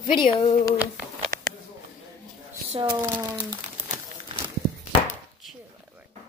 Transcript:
Video. So,